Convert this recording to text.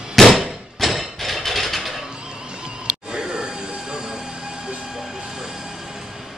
Here or just No, no. This spring.